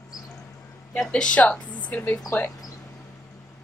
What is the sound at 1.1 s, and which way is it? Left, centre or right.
Speech, centre.